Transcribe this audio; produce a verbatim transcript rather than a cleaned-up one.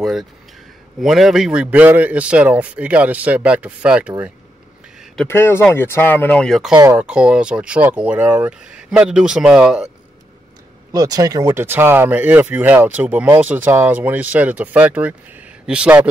With it. Whenever he rebuilt it, it set on. He got it set back to factory. Depends on your timing on your car, of course, or truck or whatever. You might have to do some uh, little tinkering with the timing if you have to. But most of the times when he set it to factory, you slap it.